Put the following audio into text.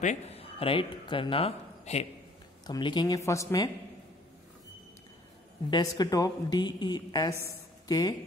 पे राइट करना है। तो हम लिखेंगे फर्स्ट में डेस्कटॉप, DESK।